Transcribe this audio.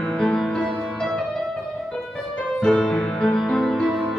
(no speech)